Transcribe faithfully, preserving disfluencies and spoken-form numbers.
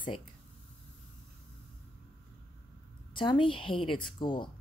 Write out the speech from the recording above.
Tommy hated school.